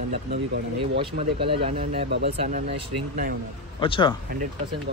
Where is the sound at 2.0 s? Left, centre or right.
Right.